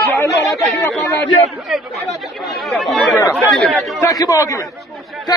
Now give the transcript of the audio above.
Yeah, I know that. Take it up on that. Take it back, give me.